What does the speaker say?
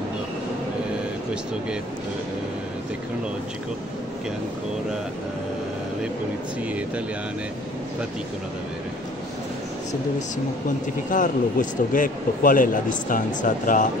Questo gap tecnologico che ancora le polizie italiane faticano ad avere. Se dovessimo quantificarlo, questo gap, qual è la distanza tra